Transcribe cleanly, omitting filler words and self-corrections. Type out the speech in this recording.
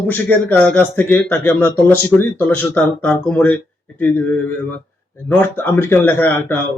শেখের কাছ থেকে তাকে আমরা তল্লাশি করি। তল্লাশি তার কোমরে একটি নর্থ আমেরিকান লেখা একটা